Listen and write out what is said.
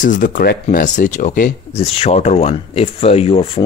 This is the correct message, okay, this shorter one. If your phone